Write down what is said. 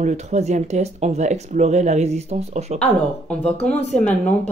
Dans le troisième test, on va explorer la résistance au choc. Alors, on va commencer maintenant.